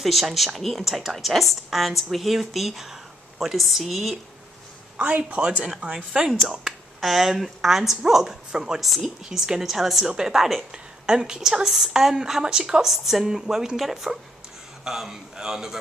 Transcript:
For Shiny Shiny and Tech Digest, and we're here with the Audeze iPod and iPhone dock. And Rob from Audeze, he's going to tell us a little bit about it. Can you tell us how much it costs and where we can get it from? On November